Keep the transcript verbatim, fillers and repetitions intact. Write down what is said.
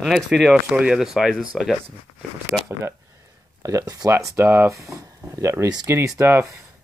In the next video, I'll show you the other sizes. I got some different stuff. I got, I got the flat stuff. I got really skinny stuff.